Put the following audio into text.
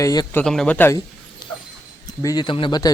એક તો તમને બતાવી, બીજી તમને બતાવી.